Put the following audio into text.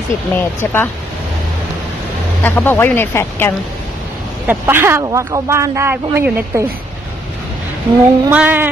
10 เมตรใช่ปะ แต่เขาบอกว่าอยู่ในแฟลตกัน แต่ป้าบอกว่าเข้าบ้านได้เพราะมันอยู่ในตึก งงมาก